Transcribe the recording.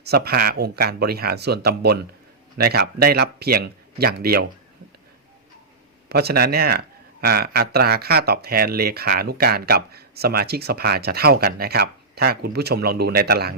สภาองค์การบริหารส่วนตำบล นะครับได้รับเพียงอย่างเดียว เพราะฉะนั้นเนี่ย อัตราค่าตอบแทนเลขานุการกับสมาชิกสภาจะเท่ากันนะครับ ถ้าคุณผู้ชมลองดูในตาราง